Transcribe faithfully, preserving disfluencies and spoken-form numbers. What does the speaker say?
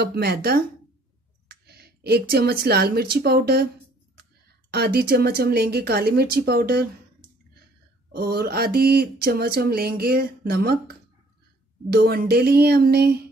Cup मैदा, एक चम्मच लाल मिर्ची पाउडर, आधी चम्मच हम लेंगे काली मिर्ची पाउडर और आधी चम्मच हम लेंगे नमक। दो अंडे लिए हमने।